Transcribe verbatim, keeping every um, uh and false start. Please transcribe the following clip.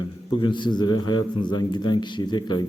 Bugün sizlere hayatınızdan giden kişiyi tekrar